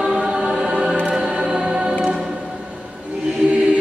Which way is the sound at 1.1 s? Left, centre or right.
Centre.